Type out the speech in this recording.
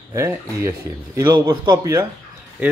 I així. I l'ovoscòpia.